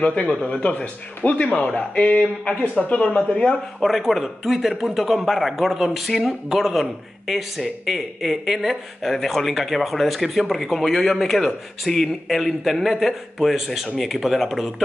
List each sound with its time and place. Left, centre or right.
0.5 s speech: left
3.8 s a man's voice: centre